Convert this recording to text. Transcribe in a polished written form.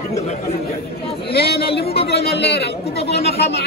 Nee na li mu bëggoon a leeral, ku bëggoon a xam.